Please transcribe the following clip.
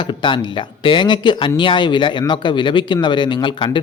കിട്ടാനില്ല, തേങ്ങയ്ക്ക് അന്യായ വില എന്നൊക്കെ വിലപിക്കുന്നവരെ നിങ്ങൾ.